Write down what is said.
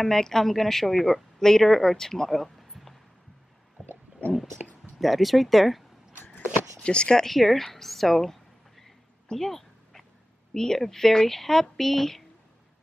I'm gonna show you later or tomorrow. And that is right there. Just got here, so yeah, we are very happy.